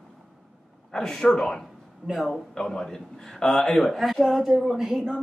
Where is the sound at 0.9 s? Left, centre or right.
Centre.